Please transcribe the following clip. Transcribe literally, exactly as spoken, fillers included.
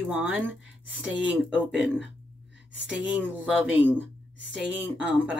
On staying open, staying loving, staying, um, but